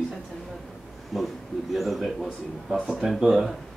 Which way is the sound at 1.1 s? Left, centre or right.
Centre.